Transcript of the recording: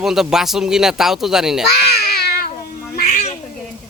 পর্যন্ত বাঁচুম কিনা তাও তো জানি না।